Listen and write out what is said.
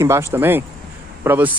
Embaixo também, para você.